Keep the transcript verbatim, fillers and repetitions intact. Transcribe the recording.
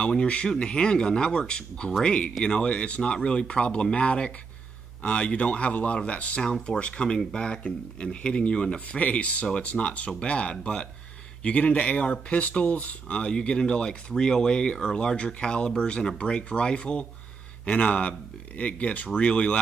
When you're shooting a handgun, that works great. You know, it's not really problematic. Uh, you don't have a lot of that sound force coming back and, and hitting you in the face, so it's not so bad. But you get into A R pistols, uh, you get into like three oh eight or larger calibers in a braked rifle, and uh, it gets really loud.